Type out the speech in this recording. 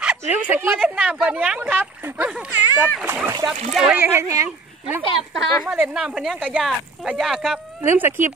ลืมสคริปต์ มาเล่นน้ำพะเนียงครับ กับ โอ้ย อย่าเฮ็ดแฮง แสบตา ผมมาเล่นน้ำพะเนียงกับย่า กับย่าครับ ลืมสคริปต์